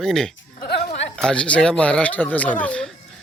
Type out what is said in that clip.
की नाही, आज सगळ्या महाराष्ट्रातच जाऊन देत.